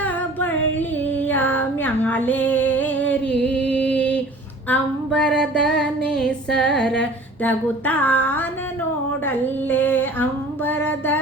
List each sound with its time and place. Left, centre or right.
0.0 s female singing: centre
4.7 s music: centre
6.7 s a sound: centre
9.2 s female singing: centre